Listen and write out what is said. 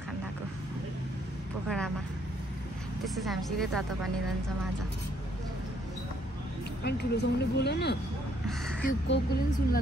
खानाको पोखरामा। त्यसपछि हामी सिधै तातो पानी जान्छौँ आज। अनि ठुलोसँगले बोल न, त्यो कोकोले पनि सुन्ला।